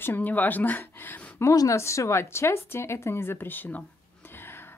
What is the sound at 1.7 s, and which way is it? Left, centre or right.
A woman's voice, left.